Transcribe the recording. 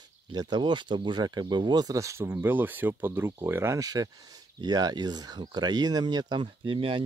Для того, чтобы уже как бы возраст, чтобы было все под рукой. Раньше я из Украины, мне там племянник.